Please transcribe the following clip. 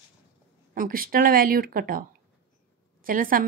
നമുക്കിഷ്ടമുള്ള വാല്യൂ എടുക്കട്ടോ. ചില സമയം.